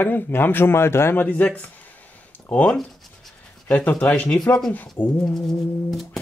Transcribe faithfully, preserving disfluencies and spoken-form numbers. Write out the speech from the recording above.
Wir haben schon mal dreimal die sechs. Und vielleicht noch drei Schneeflocken. Oh.